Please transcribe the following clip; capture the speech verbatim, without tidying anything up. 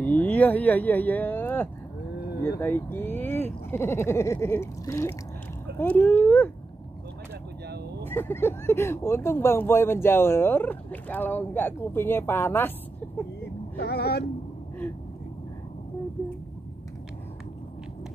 Iya iya iya iya. Iya ta iki. Aduh. Untung aja aku jauh. Untung Bang Boy menjauh, Lur. Kalau enggak kupingnya panas. Intalan. Aduh.